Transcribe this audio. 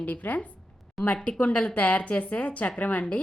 Friends. మట్టి కుండలు తయారు చేసే చక్రం అండి.